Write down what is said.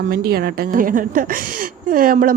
Comment ചെയ്യണം കേട്ടോ. നമ്മളെ.